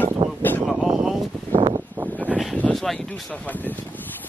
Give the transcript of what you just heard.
Comfortable in my own home. So that's why you do stuff like this.